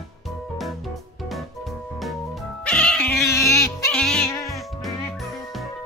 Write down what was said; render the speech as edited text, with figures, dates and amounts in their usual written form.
(no speech)